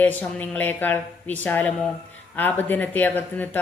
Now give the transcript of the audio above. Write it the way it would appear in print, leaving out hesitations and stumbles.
ദേശം നിങ്ങളേക്കാൾ വിശാലമോ? ആപദ്ദിനത്തെ അകറ്റി.